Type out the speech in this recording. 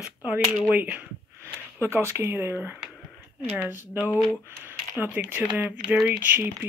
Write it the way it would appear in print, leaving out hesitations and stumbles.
Not even weight. Look how skinny they are. There's nothing to them. Very cheapy.